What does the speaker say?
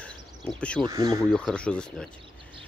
Ну, почему-то не могу ее хорошо заснять.